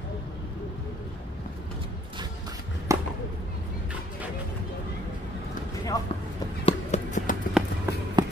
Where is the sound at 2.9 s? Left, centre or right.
Centre.